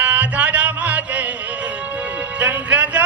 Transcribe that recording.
झाडा मागे चंद्र.